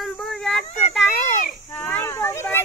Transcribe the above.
बहुत छोटा है।